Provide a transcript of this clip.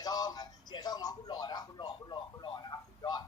ช่องเชียร์ช่องน้องคุณหล่อนะครับคุณหล่อคุณหล่อคุณหล่อนะครับสุดยอด